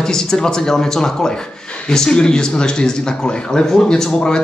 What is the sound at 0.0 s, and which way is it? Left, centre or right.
Speech, centre.